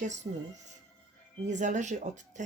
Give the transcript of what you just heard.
Snów nie zależy od